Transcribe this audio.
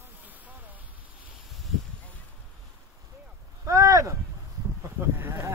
Bueno.